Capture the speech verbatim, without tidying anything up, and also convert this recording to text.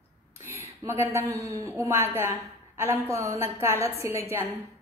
Magandang umaga. Alam ko nagkalat sila dyan.